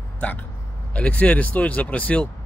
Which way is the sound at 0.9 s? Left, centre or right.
Centre.